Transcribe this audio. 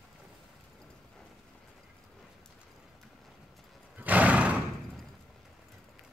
(no speech)